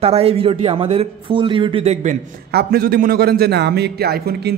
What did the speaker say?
তারা এই ভিডিওটি আমাদের ফুল রিভিউটি দেখবেন। আপনি যদি মনে করেন যে না, আমি একটি আইফোন কিনতে